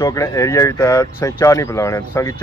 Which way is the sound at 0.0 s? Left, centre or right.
Centre.